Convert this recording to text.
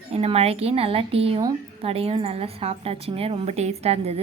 இந்த மழைக்கு நல்லா டீயும் வடையும் நல்லா சாப்பிட்டாச்சுங்க. ரொம்ப டேஸ்ட்டாக இருந்தது.